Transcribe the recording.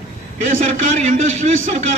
हे सरकार इंडस्ट्रीज सरकार.